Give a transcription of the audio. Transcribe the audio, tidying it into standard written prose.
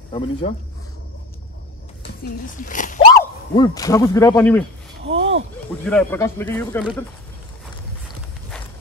हाँ मनीषा, वो क्या कुछ गिरा है पानी में? हाँ कुछ गिरा है। प्रकाश लेके ये कैमरे।